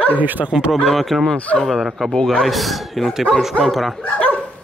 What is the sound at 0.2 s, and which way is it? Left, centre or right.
Speech, right.